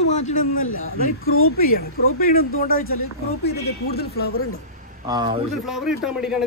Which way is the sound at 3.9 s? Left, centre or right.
Left.